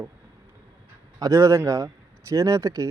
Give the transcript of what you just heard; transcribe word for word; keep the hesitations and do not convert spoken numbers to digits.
అదేవిధంగా చేనేతకి.